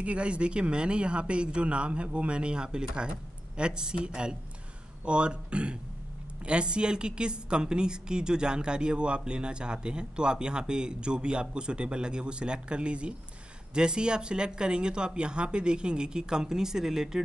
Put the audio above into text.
कि गाइस देखिए, मैंने यहाँ पे एक जो नाम है वो मैंने यहाँ पे लिखा है HCL, और HCL की किस कंपनी की जो जानकारी है वो आप लेना चाहते हैं तो आप यहाँ पे जो भी आपको सुटेबल लगे वो सिलेक्ट कर लीजिए। जैसे ही आप सिलेक्ट करेंगे तो आप यहाँ पे देखेंगे कि कंपनी से रिलेटेड।